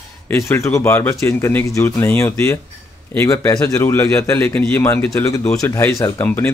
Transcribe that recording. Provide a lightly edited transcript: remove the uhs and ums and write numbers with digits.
इस फिल्टर को बार बार चेंज करने की ज़रूरत नहीं होती है। एक बार पैसा ज़रूर लग जाता है, लेकिन ये मान के चलो कि 2 से 2.5 साल कंपनी।